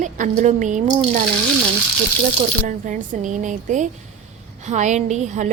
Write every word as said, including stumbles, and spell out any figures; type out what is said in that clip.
అందులో మేము ఉండాలని మనస్ఫూర్తిగా కోరుకుంటాను ఫ్రెండ్స్. నేనైతే హాయ్ అండి, హలో.